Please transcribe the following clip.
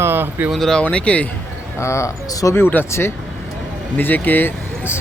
প্রিয় বন্ধুরা, অনেকেই ছবি উঠাচ্ছে, নিজেকে।